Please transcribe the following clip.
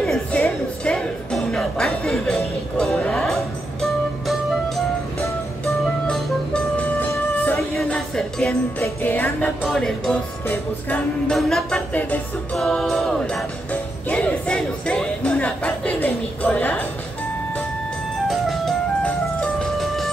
¿Quiere ser usted una parte de mi cola? Soy una serpiente que anda por el bosque buscando una parte de su cola. ¿Quiere ser usted una parte de mi cola?